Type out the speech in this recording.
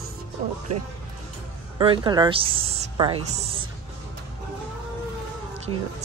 Okay. Regular price. Cute.